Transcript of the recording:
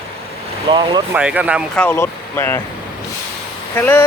ลองรถใหม่ก็นำเข้ารถมา ฮัลโหล